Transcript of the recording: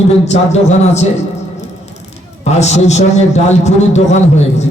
চার দোকান আছে, আর সেই সঙ্গে ডালপুরির দোকান হয়ে গেছে।